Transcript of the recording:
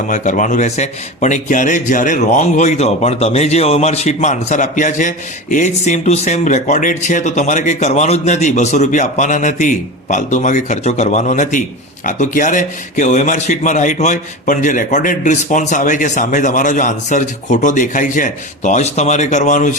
તમારે કરવાનું રહેશે. પણ એ ક્યારે? જ્યારે રોંગ હોય તો. પણ તમે જે ઓએમઆર શીટમાં આન્સર આપ્યા છે એ જ same to same recorded છે, તો તમારે કંઈ કરવાનું જ નથી. 200 રૂપિયા આપવાના નથી, ફાલતુમાં કંઈ ખર્ચો કરવાનો નથી. આ તો ક્યારે કે ઓએમઆર શીટમાં રાઈટ હોય, પણ જે રેકોર્ડેડ રિસ્પોન્સ આવે છે સામે તમારો જો આન્સર ખોટો દેખાય છે, તો જ તમારે કરવાનું છે.